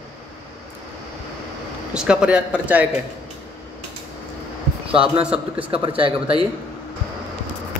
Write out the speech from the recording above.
किसका परिचायक है? सुहावना शब्द किसका परिचायक है बताइए?